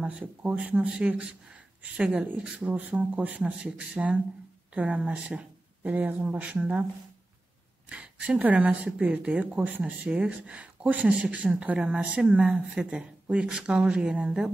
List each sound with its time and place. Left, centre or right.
0.0 s speech: centre
7.9 s speech: centre